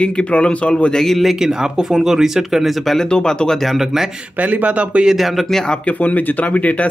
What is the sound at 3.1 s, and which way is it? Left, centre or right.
Speech, centre.